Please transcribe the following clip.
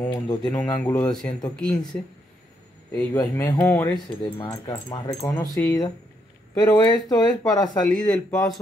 Mundo. Tiene un ángulo de 115. Ellos hay mejores, de marcas más reconocidas. Pero esto es para salir del paso.